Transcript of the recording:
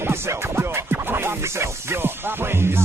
Yourself, you're playing yourself, you're playing.